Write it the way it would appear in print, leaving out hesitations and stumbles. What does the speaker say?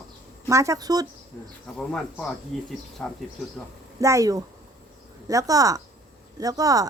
มาสักชุด ครับประมาณพ่อ20-30ชุดเนาะ ได้อยู่ แล้วก็